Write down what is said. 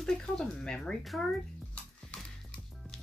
They called a memory card?